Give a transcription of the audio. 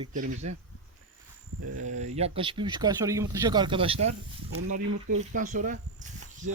Yaklaşık 1,5 ay sonra yumurtlayacak arkadaşlar. Onlar yumurtladıktan sonra size